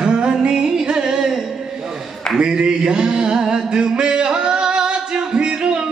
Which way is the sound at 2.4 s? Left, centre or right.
Right.